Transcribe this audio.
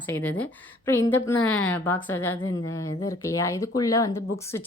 செய்தது. அப்புறம் இந்த பாக்ஸ், அதாவது இந்த இது இருக்கு இல்லையா, இதுக்குள்ளே வந்து புக்ஸ்.